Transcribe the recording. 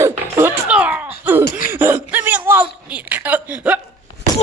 Leave me alone!